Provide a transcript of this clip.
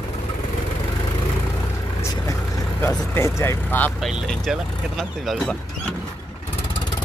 थोड़ा सा तेज जाए, पाप पहले चला कितना तेज भागबा।